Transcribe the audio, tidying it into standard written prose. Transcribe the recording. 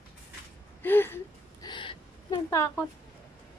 Natakot.